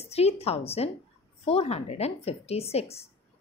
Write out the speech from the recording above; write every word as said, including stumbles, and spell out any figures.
three thousand four hundred fifty-six.